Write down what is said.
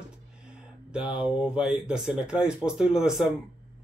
Da se na kraju ispostavilo da sam